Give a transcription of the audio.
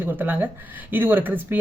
கொடுத்துலாங்க. இது ஒரு கிறிஸ்பி.